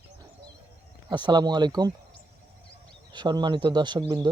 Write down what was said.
আসসালামু আলাইকুম সম্মানিত দর্শকবৃন্দ।